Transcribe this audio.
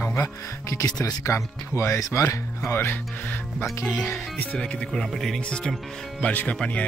दिखाऊंगा कि किस तरह से काम हुआ है इस बार। और बाकी इस तरह की देखो यहाँ पर ड्रेनिंग सिस्टम, बारिश का पानी आया।